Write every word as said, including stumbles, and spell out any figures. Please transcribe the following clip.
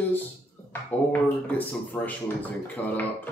Or get some fresh ones and cut up.